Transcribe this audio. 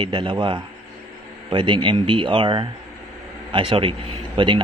Dalawa. Pwedeng MBR, ay sorry, pwedeng.